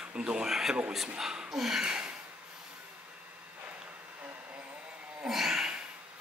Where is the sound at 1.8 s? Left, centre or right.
Centre.